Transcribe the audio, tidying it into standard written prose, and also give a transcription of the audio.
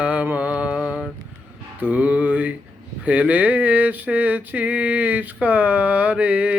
আমার, তুই ফেলে এসেছিস কারে।